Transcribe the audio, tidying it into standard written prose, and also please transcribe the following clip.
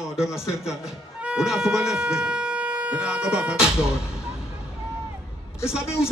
Down a center. We not go left me. We not go back on the down. It's a music.